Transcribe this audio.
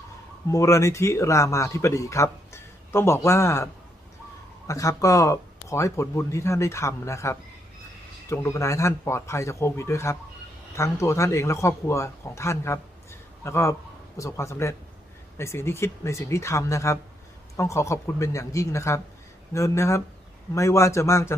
มูลนิธิรามาธิบดีครับ ต้องบอกว่า นะครับก็ขอให้ผลบุญที่ท่านได้ทำนะครับ จงดลบันดาลให้ท่านปลอดภัยจากโควิดด้วยครับ ทั้งตัวท่านเองและครอบครัวของท่านครับ แล้วก็ประสบความสำเร็จ ในสิ่งที่คิดในสิ่งที่ทำนะครับ ต้องขอขอบคุณเป็นอย่างยิ่งนะครับ เงินนะครับ ไม่ว่าจะมากจะ